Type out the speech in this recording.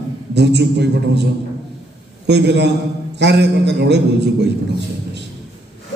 भुलचुक भइपठाउँछ, कोही बेला कार्यकर्ताकोबाटै भुलचुक भइपठाउँछ। हेर्नुहोस्।